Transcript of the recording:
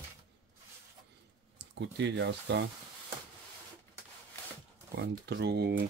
Cutie de asta pentru.